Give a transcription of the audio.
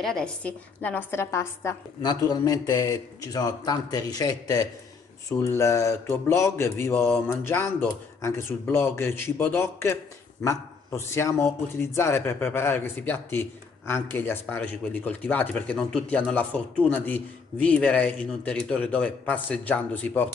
Adesso la nostra pasta. Naturalmente ci sono tante ricette sul tuo blog Vivo Mangiando, anche sul blog CiboDoc, ma possiamo utilizzare per preparare questi piatti anche gli asparagi, quelli coltivati, perché non tutti hanno la fortuna di vivere in un territorio dove passeggiando si porta.